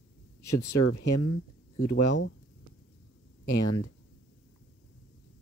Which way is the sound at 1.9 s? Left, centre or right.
Left.